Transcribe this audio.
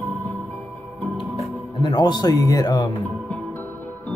And then also you get